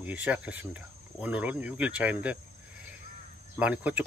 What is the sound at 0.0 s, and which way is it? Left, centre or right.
Speech, centre.